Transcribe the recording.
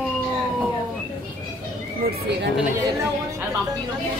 Murciélago. Al vampiro.